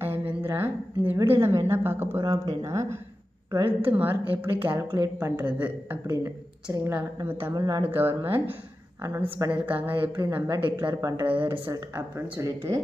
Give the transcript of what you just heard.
I am Indira. இந்த video நம்ம என்ன பார்க்க போகிறோம் அப்படின்னா, 12th mark எப்படி கால்குலேட் பண்ணுறது அப்படின்னு, சரிங்களா? நம்ம தமிழ்நாடு கவர்மெண்ட் அனௌன்ஸ் பண்ணியிருக்காங்க எப்படி நம்ம டிக்ளேர் பண்ணுறது ரிசல்ட் அப்படின்னு சொல்லிட்டு.